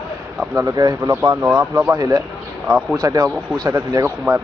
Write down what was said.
আপোনালোকে সেইফালৰ পৰা নগাঁৱৰ ফালৰ পৰা আহিলে সোঁ চাইডে হ'ব, সোঁ চাইডে ধুনীয়াকৈ সোমাই।